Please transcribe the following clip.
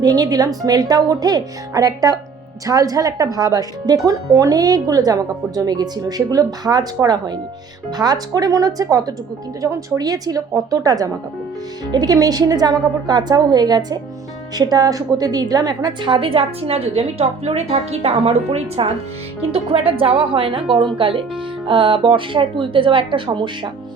ভেঙে দিলাম, স্মেলটাও ওঠে আর একটা ঝাল ঝাল একটা ভাব আসে। দেখুন অনেকগুলো জামা কাপড় জমে গেছিলো, সেগুলো ভাঁজ করা হয়নি। ভাঁজ করে মনে হচ্ছে কতটুকু, কিন্তু যখন ছড়িয়েছিল কতটা জামা কাপড়। এদিকে মেশিনে জামা কাপড় কাচাও হয়ে গেছে, সেটা শুকোতে দিয়ে দিলাম। এখন আর ছাদে যাচ্ছি না, যদি আমি টপ ফ্লোরে থাকি তা আমার উপরেই ছাদ, কিন্তু খুব একটা যাওয়া হয় না গরমকালে, বর্ষায় তুলতে যাওয়া একটা সমস্যা।